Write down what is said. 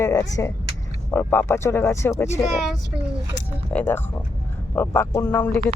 গেছে, ওর পাপা চলে গেছে ওকে ছেড়ে। এই দেখো ওর পাকুর নাম লিখে।